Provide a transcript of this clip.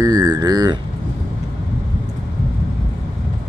Here, dude.